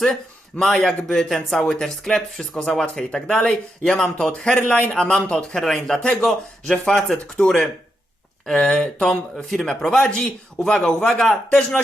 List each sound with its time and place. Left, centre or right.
0.6 s speech: centre
1.5 s speech: centre
4.9 s speech: centre
8.5 s speech: left
9.0 s speech: centre